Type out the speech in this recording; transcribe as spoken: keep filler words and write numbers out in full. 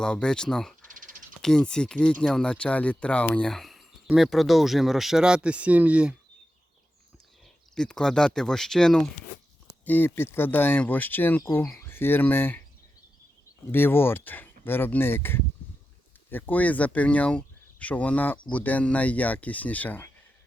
Обично в кінці квітня, в началі травня. Ми продовжуємо розширати сім'ї, підкладати вощину і підкладаємо вощинку фірми Біворд, виробник якої запевняв, що вона буде найякісніша.